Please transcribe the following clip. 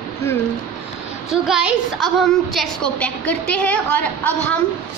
So guys, अब हम chess को पैक करते हैं और अब हम।